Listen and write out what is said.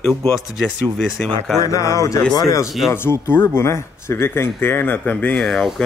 Eu gosto de SUV sem mancada. A cor da Audi agora é azul turbo, né? Você vê que a interna também é Alcântara.